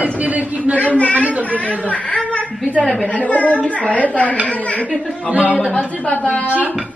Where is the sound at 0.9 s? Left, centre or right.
Left.